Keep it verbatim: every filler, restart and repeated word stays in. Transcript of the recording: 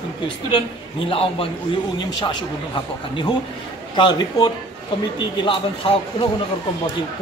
Student ni la ong bang uyu ngim sha shu gunung hapok kan nihu ka report committee ki la ban thau kuno kuno kar kom bagi.